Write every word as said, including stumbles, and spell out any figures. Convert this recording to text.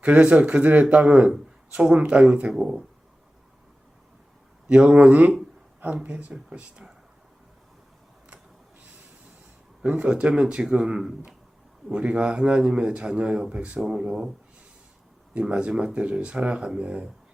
그래서 그들의 땅은 소금 땅이 되고 영원히 황폐해질 것이다. 그러니까 어쩌면 지금 우리가 하나님의 자녀요 백성으로 이 마지막 때를 살아가며.